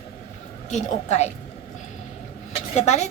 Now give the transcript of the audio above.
กินอกไก่ แต่ปารี